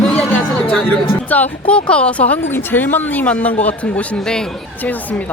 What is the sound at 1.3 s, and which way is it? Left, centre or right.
Speech, left.